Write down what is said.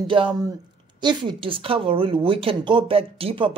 And if you discover really, we can go back deeper.